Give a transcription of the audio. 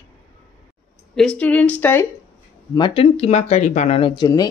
Restaurant style mutton keema curry বানানোর জন্য।